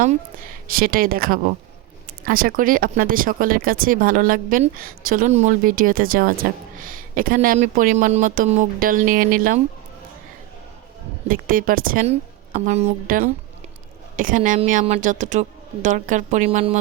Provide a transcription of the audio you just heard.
সেটাই দেখাবো। আশা করি আপনাদের সকলের কাছেই ভালো লাগবেন। চলুন মূল ভিডিওতে যাওয়া যাক। এখানে আমি পরিমাণ মতো মুগ ডাল নিয়ে নিলাম, দেখতেই পারছেন আমার মুগ ডাল। এখানে আমি আমার যতটুকু দরকার পরিমাণ মতো।